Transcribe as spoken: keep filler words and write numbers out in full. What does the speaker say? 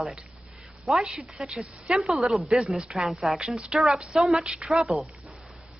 It. Why should such a simple little business transaction stir up so much trouble?